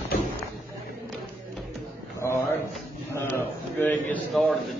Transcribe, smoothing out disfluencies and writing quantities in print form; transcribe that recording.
All right, we'll go ahead and get started.